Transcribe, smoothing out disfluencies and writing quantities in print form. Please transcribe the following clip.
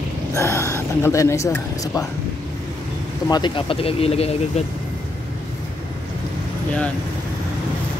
Tanggal tayo na isa. Isa pa. Automatic, apat ilagay agad. Yan.